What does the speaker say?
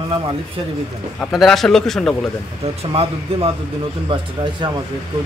নাম আলিফ শাড়ি বিতান। আপনাদের আসার লোকেশনটা বলে দেন। এটা হচ্ছে মাধবদী, মাধবদী নতুন বাস স্ট্যান্ড আছে। আমাকে কেউ।